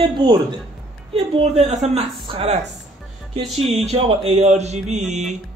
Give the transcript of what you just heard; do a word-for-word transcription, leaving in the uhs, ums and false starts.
یه برده یه برد اصلا مسخره است که چی؟ که آقا ARGB.